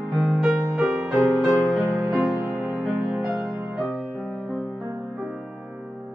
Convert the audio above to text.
(no speech)